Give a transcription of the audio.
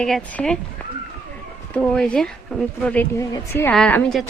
গেছে। তো এই যে আমি পুরো রেডি হয়ে গেছি, আর আমি যাচ্ছি।